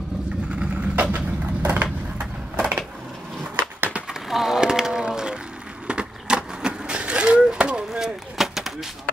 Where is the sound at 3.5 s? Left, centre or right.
Right.